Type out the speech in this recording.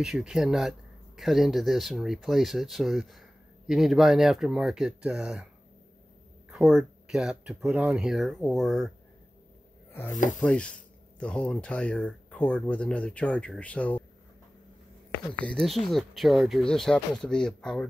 You cannot cut into this and replace it, so you need to buy an aftermarket cord cap to put on here, or replace the whole entire cord with another charger. So, okay, this is the charger. This happens to be a powered